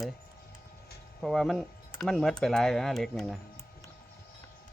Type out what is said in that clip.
เพราะว่ามันหมดไปหลายแล้วนะเหล็กนี่นะ